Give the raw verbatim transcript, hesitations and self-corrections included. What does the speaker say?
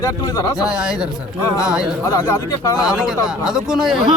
ವಿದ್ಯಾರ್ಥಿಗಳು ಇದ್ದಾರಾ ಸರ್? ಇದಾರೆ ಸರ್. ಹಾ, ಇದಾರೆ. ಅದು ಅದೇ ಅದಕ್ಕೆ ಕಾರಣ. ಅದಕ್ಕೂ.